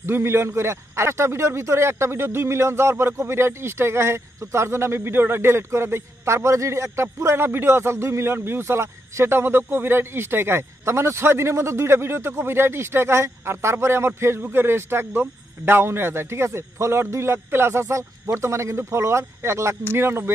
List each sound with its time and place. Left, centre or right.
0.0 s a man's voice: right